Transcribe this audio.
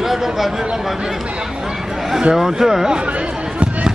C'est honteux, hein?